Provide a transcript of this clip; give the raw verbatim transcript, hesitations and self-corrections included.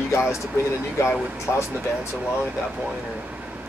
You guys to bring in a new guy with Klaus in the band so long at that point? Or?